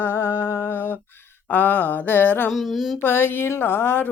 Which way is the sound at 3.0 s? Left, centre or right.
Left.